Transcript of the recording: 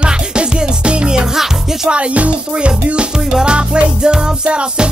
Not. It's getting steamy and hot. You try to use three, abuse three, but I play dumb. Said I'll still.